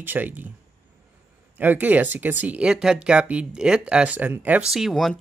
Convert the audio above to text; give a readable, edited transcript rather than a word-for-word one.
Okay, as you can see, it had copied it as an FC1